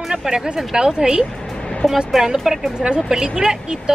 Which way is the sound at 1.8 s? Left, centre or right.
Centre.